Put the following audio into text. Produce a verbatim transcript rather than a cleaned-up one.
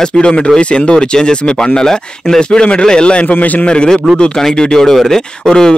Speedometer wise எந்த ஒரு சேஞ்சஸுமே பண்ணல. இந்த ஸ்பீடோமீட்டரில் எல்லா இன்ஃபர்மேஷனுமே இருக்குது. ப்ளூடூத் கனெக்டிவிட்டியோடு வருது. ஒரு.